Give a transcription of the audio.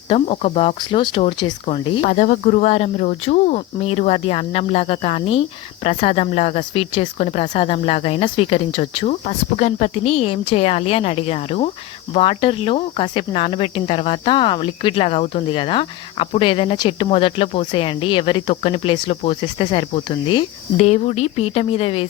ఒక బాక్స్లో స్టోర్ చేసుకోండి. 10వ గురువారం రోజు మీరు అది అన్నంలాగా కానీ ప్రసాదంలాగా స్వీట్ చేసుకుని ప్రసాదం లాగా అయినా స్వీకరించవచ్చు. పసుపు గణపతిని ఏం చేయాలి అని అడిగారు. వాటర్లో కాసేపు నానబెట్టిన తర్వాత లిక్విడ్ లాగా అవుతుంది కదా, అప్పుడు ఏదైనా చెట్టు మొదట్లో పోసేయండి. ఎవరి తొక్కని ప్లేస్లో పోసేస్తే సరిపోతుంది. దేవుడి పీట మీద వేసి.